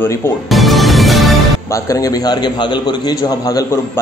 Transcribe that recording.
Report. बात करेंगे बिहार के भागलपुर की, जहां भागलपुर।